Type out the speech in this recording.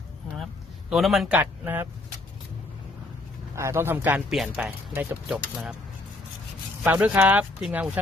นะครับโดนน้ำมันกัดนะครับ ต้องทำการเปลี่ยนไปได้จบๆนะครับ ฝากด้วยครับทีมงานอู่ช่าง